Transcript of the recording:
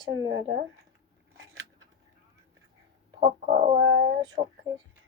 Açılmıyordu. Poco var. Çok.